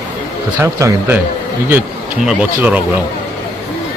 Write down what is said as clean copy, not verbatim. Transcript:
그 사육장인데 이게 정말 멋지더라고요.